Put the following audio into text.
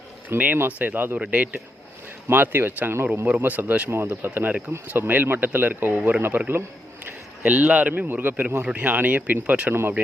மே மாதம் ஏதாவது ஒரு டேட்டு மாற்றி வச்சாங்கன்னா ரொம்ப ரொம்ப சந்தோஷமாக வந்து பார்த்தோன்னா இருக்கும். ஸோ மேல் மட்டத்தில் இருக்க ஒவ்வொரு நபர்களும் எல்லாருமே முருகப்பெருமானுடைய ஆணையை பின்பற்றணும்.